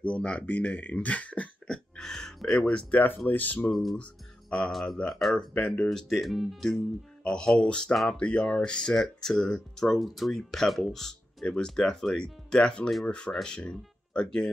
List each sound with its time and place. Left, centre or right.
0.0 s speech: left
1.7 s music: centre
2.6 s speech: left
3.9 s speech: centre
5.9 s speech: centre
7.9 s speech: centre
8.2 s speech: left
9.8 s speech: centre
11.4 s speech: centre